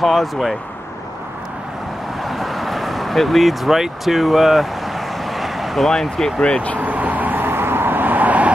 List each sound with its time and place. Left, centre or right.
0.0 s speech: centre
2.2 s vehicle: centre
5.9 s speech: centre
6.8 s vehicle: right